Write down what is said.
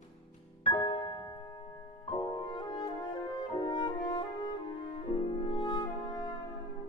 (no speech)